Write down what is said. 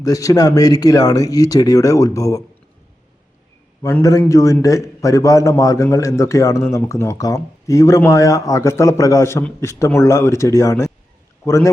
ദക്ഷിണ അമേരിക്കയിലാണ് ഈ ചെടിയുടെ ഉത്ഭവം. വണ്ടറിംഗ് ജൂവിന്റെ പരിപാലന മാർഗങ്ങൾ എന്തൊക്കെയാണെന്ന് നമുക്ക് നോക്കാം. തീവ്രമായ അകത്തള പ്രകാശം ഇഷ്ടമുള്ള ഒരു ചെടിയാണ്. കുറഞ്ഞ